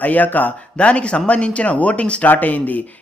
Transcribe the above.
అయ్యాక దానికి సంబంధించిన ఓటింగ్ స్టార్ట్ అయింది.